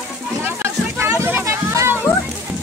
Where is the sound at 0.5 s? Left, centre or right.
Right.